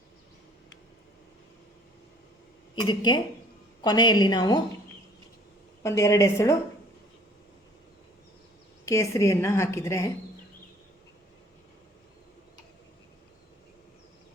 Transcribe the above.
ಇದಕ್ಕೆ ಕೊನೆಯಲ್ಲಿ ನಾವು ಒಂದೆರಡು ಎಸಳು ಕೇಸರಿಯನ್ನು ಹಾಕಿದರೆ.